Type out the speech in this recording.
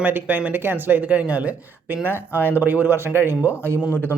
Automatic payment cancel ചെയ്ത് കഴിഞ്ഞാൽ പിന്നെ എന്താ പറയുക, ഒരു വർഷം കഴിയുമ്പോൾ ഈ 300.